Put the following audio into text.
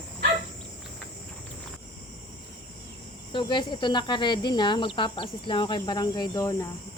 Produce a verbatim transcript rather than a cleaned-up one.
So guys, ito naka-ready na. Magpapa-assist lang ako kay Barangay Donna.